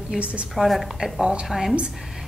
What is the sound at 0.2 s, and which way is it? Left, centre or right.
Speech, right.